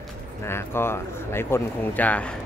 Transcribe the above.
นะก็หลายคนคงจะ